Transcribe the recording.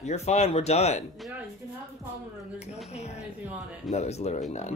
You're fine, we're done. Yeah, you can have the common room. There's no paint or anything on it. No, there's literally none.